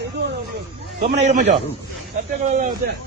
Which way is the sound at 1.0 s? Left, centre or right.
Right.